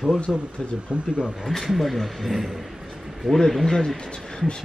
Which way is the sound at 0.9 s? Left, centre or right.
Right.